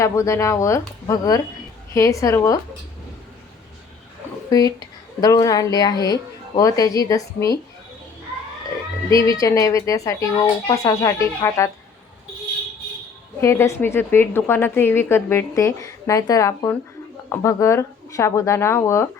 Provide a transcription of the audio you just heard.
साबुदाणा व भगर हे सर्व पीठ दळून आणले आहे व त्याची दसमी देवीच्या नैवेद्यासाठी व उपवासासाठी खातात. हे दसमीचं पीठ दुकानातही विकत भेटते, नाहीतर आपण भगर, साबुदाणा व.